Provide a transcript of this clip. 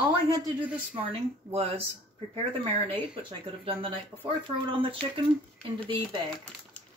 All I had to do this morning was prepare the marinade, which I could have done the night before, throw it on the chicken into the bag.